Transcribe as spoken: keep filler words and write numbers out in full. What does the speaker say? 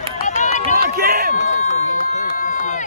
Come on, Kim!